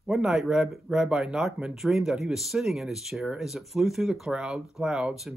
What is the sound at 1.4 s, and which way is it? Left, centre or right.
Speech, centre.